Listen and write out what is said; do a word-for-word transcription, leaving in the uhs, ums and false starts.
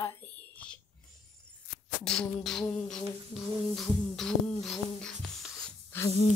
Dum dum dum dum dum dum dum.